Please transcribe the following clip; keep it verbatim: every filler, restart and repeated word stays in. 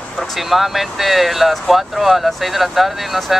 Aproximadamente de las cuatro a las seis de la tarde, no sé.